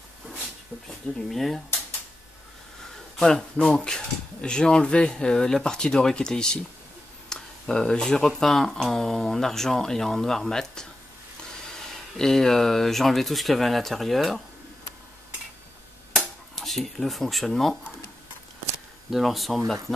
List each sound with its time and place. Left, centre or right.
1.3 s speech: centre
3.2 s speech: centre
12.2 s speech: centre
16.2 s speech: centre
19.0 s speech: centre